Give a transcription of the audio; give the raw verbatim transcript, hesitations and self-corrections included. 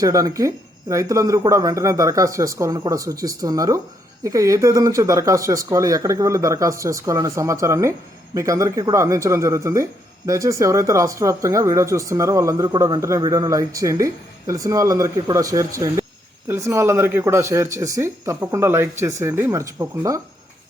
చేయడానికి రైతులందరూ కూడా వెంటనే దరఖాస్తు చేసుకోవాలని కూడా సూచిస్తున్నారు. ఇక ఏ తేదీ నుంచి దరఖాస్తు చేసుకోవాలి, ఎక్కడికి వెళ్ళి దరఖాస్తు చేసుకోవాలనే సమాచారాన్ని మీకు అందరికీ కూడా అందించడం జరుగుతుంది. దయచేసి ఎవరైతే రాష్ట్ర వ్యాప్తంగా వీడియో చూస్తున్నారో వాళ్ళందరూ కూడా వెంటనే వీడియోను లైక్ చేయండి. తెలిసిన వాళ్ళందరికీ కూడా షేర్ చేయండి. తెలిసిన వాళ్ళందరికీ కూడా షేర్ చేసి తప్పకుండా లైక్ చేసేయండి, మర్చిపోకుండా.